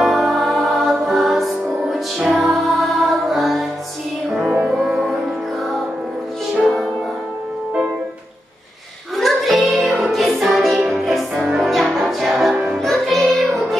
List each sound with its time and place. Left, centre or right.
0.0 s music: centre
4.7 s music: centre
6.5 s music: centre
9.1 s music: centre